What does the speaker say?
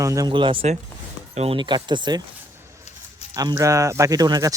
সরঞ্জামগুলো আছে এবং উনি কাটতেছে। আমরা বাকিটা ওনার কাছে।